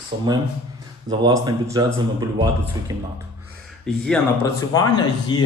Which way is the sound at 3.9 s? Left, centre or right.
Centre.